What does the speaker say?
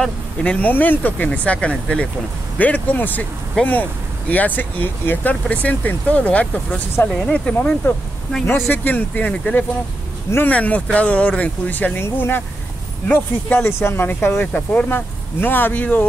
En el momento que me sacan el teléfono, ver cómo y estar presente en todos los actos procesales. En este momento no sé quién tiene mi teléfono, no me han mostrado orden judicial ninguna, los fiscales se han manejado de esta forma, no ha habido.